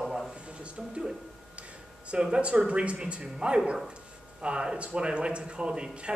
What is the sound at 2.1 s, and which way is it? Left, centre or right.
Speech, right.